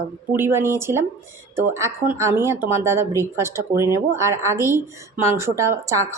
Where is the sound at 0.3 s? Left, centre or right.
Centre.